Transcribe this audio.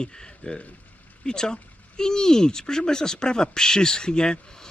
I co? I nic. Proszę Państwa, sprawa przyschnie.